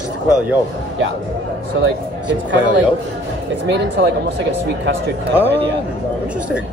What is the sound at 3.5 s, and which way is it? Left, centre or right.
Speech, right.